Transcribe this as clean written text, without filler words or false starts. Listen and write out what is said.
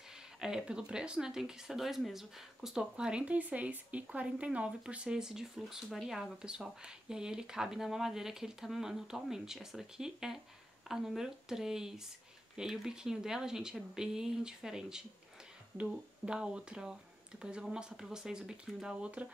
É, pelo preço, né, tem que ser dois mesmo. Custou R$ 46,49 por ser esse de fluxo variável, pessoal. E aí ele cabe na mamadeira que ele tá mamando atualmente. Essa daqui é a número 3. E aí o biquinho dela, gente, é bem diferente da outra, ó. Depois eu vou mostrar pra vocês o biquinho da outra.